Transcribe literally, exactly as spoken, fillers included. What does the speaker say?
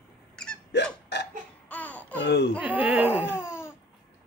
Ừ.